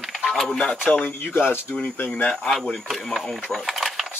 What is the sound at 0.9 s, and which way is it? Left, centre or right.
Speech, left.